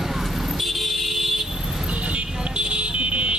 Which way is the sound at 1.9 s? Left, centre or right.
Right.